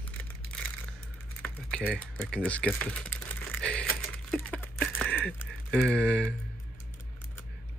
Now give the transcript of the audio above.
Okay, I can just get the.